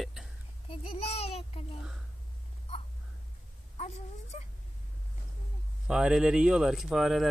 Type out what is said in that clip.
Fareleri yiyorlar ki fareler.